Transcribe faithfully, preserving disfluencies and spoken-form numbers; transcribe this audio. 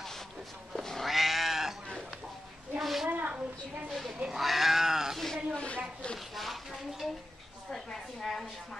Yeah, we went out and we she kind of did it. See if anyone would actually stop or anything. Just like messing around and smiling.